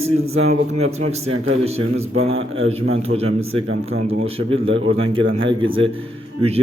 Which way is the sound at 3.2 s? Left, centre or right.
Right.